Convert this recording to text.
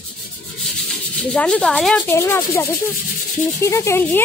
Design तो आ रहे हैं और तेल में आपकी जाते तो मिट्टी का तेल।